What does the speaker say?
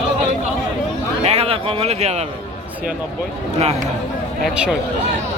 1000 কম হলে দেওয়া যাবে। 96? না, 100।